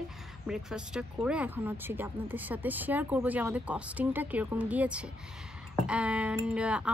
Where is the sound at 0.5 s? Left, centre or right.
Centre.